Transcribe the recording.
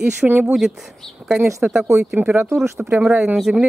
Еще не будет, конечно, такой температуры, что прям рай на земле.